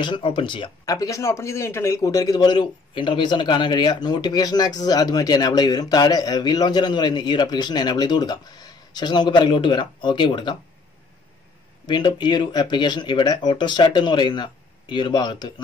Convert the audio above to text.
Open ചെയ്യാം. Application open ചെയ്ത് കഴിഞ്ഞിട്ടുണ്ടെങ്കിൽ കൂട്ടുകാർക്ക് ഇതുപോലൊരു ഇന്റർഫേസ് ആണ് കാണാൻ കഴിയുക. നോട്ടിഫിക്കേഷൻ ആക്സസ് ആദ്യമായിട്ട് എനേബിൾ ചെയ്ത് വരും. താഴെ വീൽ ലോഞ്ചർ എന്ന് പറയുന്ന ഈ ഒരു ആപ്ലിക്കേഷൻ എനേബിൾ ചെയ്ത് കൊടുക്കാം. ശേഷം നമുക്ക് പിറകിലോട്ട് വരാം, ഓക്കെ കൊടുക്കാം. വീണ്ടും ഈ ഒരു ആപ്ലിക്കേഷൻ ഇവിടെ ഓട്ടോ സ്റ്റാർട്ട് എന്ന് പറയുന്ന ഈ ഒരു ഭാഗത്ത്